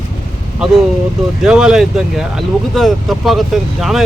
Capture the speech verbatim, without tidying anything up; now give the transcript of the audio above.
ಅದು ಒಂದು ದೇವಾಲಯ ಇದ್ದಂಗೆ. ಅಲ್ಲಿ ಉಗಿದ ತಪ್ಪಾಗುತ್ತೆ ಜ್ಞಾನ.